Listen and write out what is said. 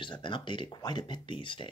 Have been updated quite a bit these days.